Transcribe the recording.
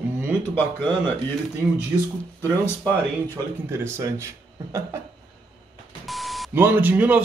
Muito bacana, e ele tem o disco transparente, olha que interessante. No ano de